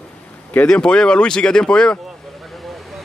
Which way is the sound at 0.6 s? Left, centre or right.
Centre.